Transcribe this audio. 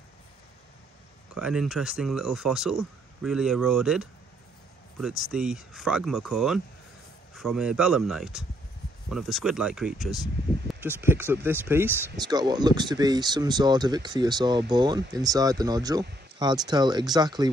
Quite an interesting little fossil, really eroded, but it's the phragmocone from a belemnite, one of the squid-like creatures. Just picked up this piece. It's got what looks to be some sort of ichthyosaur bone inside the nodule. Hard to tell exactly